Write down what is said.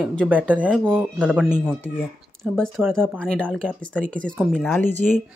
जो बैटर है वो गड़बड़ नहीं होती है। तो बस थोड़ा थोड़ा पानी डाल के आप इस तरीके से इसको मिला लीजिए।